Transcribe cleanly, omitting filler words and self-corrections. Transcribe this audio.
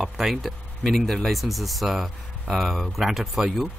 Obtained, meaning the license is granted for you.